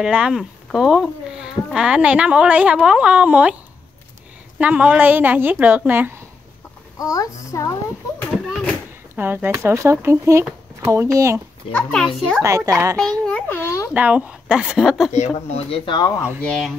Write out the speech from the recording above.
15 cuốn. À, này 5 ô ly hay 4 ô muội? 5 ô ly nè, viết được nè. Ủa, sổ kiến thiết Hậu Giang. Rồi lại sổ số kiến thiết Hậu Giang. Có trà sữa tài trợ. Nữa nè. Đâu? Trà sữa tôi. Chiều phải mua vé số Hậu Giang.